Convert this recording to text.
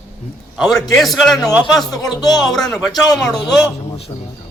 ಅವರ ಕೇಸ್ಗಳನ್ನು ವಾಪಸ್ ತಗೊಳ್ಳೋದು, ಅವರನ್ನು ಬಚಾವ್ ಮಾಡೋದು.